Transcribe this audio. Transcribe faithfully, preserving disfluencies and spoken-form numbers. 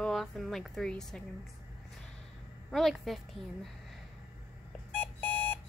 Go off in like three seconds. Or like fifteen.